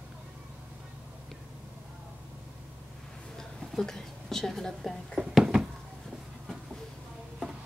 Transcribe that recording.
Okay, check the back.